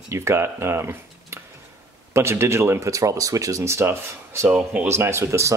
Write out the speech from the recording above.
You've got a bunch of digital inputs for all the switches and stuff. So what was nice with the